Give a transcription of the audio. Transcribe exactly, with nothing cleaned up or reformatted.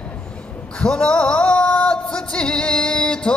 この土と。